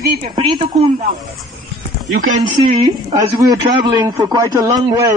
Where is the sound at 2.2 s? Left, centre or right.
Right.